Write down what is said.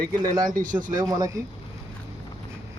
Vehicle ఎలాంటి issues లేవు మనకి.